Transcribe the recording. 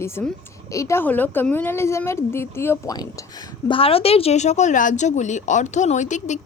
এটা হলো কমিউনালিজমের দ্বিতীয় পয়েন্ট। ভারতের যে সকল রাজ্যগুলি অর্থনৈতিক দিক।